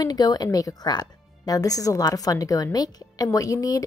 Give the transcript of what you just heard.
Going to go and make a crab. Now this is a lot of fun to go and make, and what you need